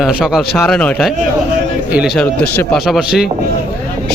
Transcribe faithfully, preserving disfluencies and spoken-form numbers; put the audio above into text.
সকাল সাড়ে নয়টায় ইলিশার উদ্দেশ্যে। পাশাপাশি।